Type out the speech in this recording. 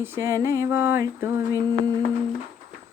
ഈശനെ വാഴ്ത്തുവിൻ.